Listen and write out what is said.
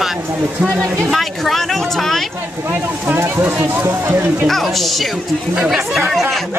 My chrono time? Oh shoot, I restarted it.